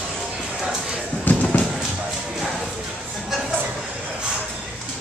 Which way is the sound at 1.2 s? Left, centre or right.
Left.